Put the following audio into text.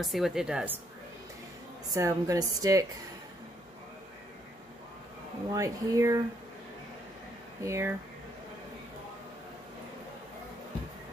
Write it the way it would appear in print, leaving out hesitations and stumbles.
See what it does. So I'm going to stick white here, here.